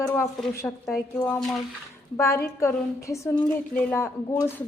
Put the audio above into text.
वापरू शकताय किंवा मग बारीक करून खिसून घेतलेला गूळ.